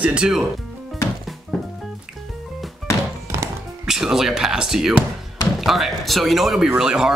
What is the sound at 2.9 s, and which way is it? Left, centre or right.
Music, left.